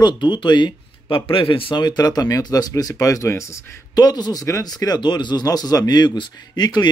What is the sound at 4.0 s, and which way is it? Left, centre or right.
Speech, left.